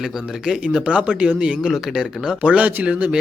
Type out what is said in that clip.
வந்திருக்கு. இந்த ப்ராப்பர்ட்டி வந்து எங்க லொக்கேட் இருக்குன்னா பொள்ளாச்சியிலிருந்து.